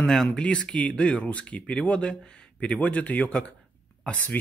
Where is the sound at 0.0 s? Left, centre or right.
Centre.